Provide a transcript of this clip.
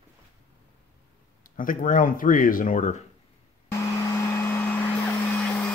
I think round three is in order.